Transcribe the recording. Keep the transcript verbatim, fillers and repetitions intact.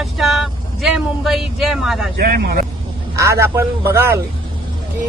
महाराष्ट्र, जय मुंबई, जय महाराष्ट्र. जय महाराष्ट्र. आज आपण बघाल की.